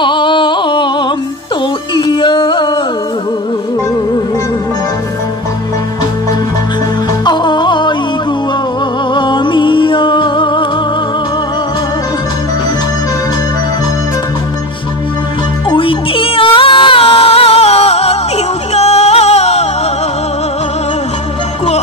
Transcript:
都一样。爱过咪啊，为听着。